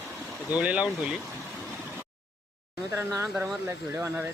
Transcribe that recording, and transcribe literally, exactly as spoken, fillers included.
जोळी लावून ठेवली. मित्रांनो, अंधारामधला एक व्हिडिओ होणार आहे.